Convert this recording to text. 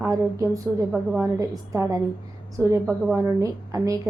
ఆరోగ్యం సూర్యభగవానుడే ఇస్తాడని సూర్యభగవానుడిని అనేక.